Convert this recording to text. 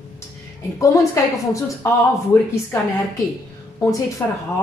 En kom ons kyk of ons ons A woordjies kan herken. Ons het vir